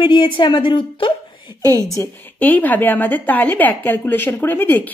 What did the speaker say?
বেরিয়েছে আমাদের উত্তর? এই যে এইভাবে আমাদের তাহলে ব্যাক ক্যালকুলেশন করে আমি দেখি।